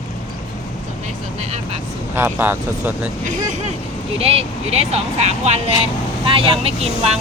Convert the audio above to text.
สดไหมสดไหมอ้าปากสวย อ้าปากสดๆเลย อยู่ได้2-3 วันเลย ถ้ายังไม่กินวาง